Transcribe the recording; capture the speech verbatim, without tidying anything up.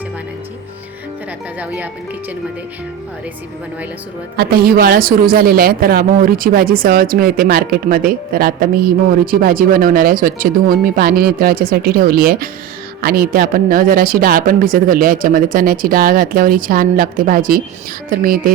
पानांची. तर आता जाऊया आपण किचनमध्ये, रेसिपी बनवायला सुरुवात. आता हिवाळा सुरू झालेला आहे, तर मोहरीची भाजी सहज मिळते मार्केटमध्ये. तर आता मी ही मोहरीची भाजी बनवणार आहे. स्वच्छ धुवून मी पाणी नितळाच्यासाठी ठेवली आहे आणि इथे आपण जराशी डाळ पण भिजत घालूया. याच्यामध्ये चण्याची डाळ घातल्यावर ही छान लागते भाजी. तर मी इथे.